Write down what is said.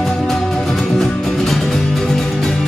(no speech)